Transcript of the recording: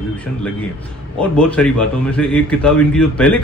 Exhibition लगी है। और बहुत सारी बातों में से एक किताब इनकी जो पहले।